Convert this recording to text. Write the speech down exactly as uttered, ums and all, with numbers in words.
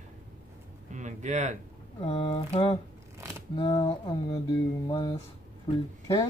Oh my god. Uh-huh. Now I'm gonna do minus three K.